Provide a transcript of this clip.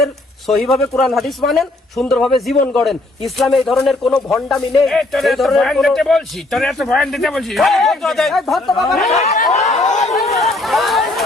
সহিভাবে কোরআন হাদিস মানেন, সুন্দরভাবে জীবন গড়েন। ইসলামে এই ধরনের কোনো ভণ্ডামি নেই। এই তোর এত বয়ান দিতে বলছি, তোর এত বয়ান দিতে বলছি। এই ধর তো বাবা।